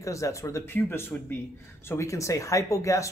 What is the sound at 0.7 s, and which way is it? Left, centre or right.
Speech, left.